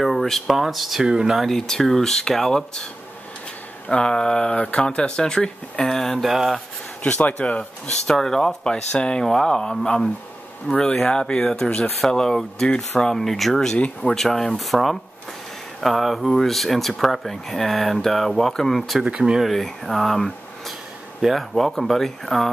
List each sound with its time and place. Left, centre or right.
0.0 s speech: centre
1.4 s speech: centre
3.9 s speech: centre
6.2 s speech: centre
7.0 s speech: left; by 13.7 s centre
13.7 s speech: left
14.1 s speech: centre
19.0 s speech: right
19.4 s speech: centre